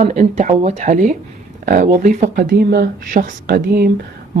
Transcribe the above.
أنت تعودت عليه، وظيفة قديمة، شخص قديم.